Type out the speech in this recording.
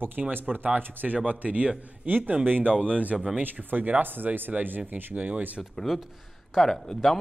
Pouquinho mais portátil, que seja a bateria, e também da Ulanzi, obviamente, que foi graças a esse LEDzinho que a gente ganhou esse outro produto. Cara, dá uma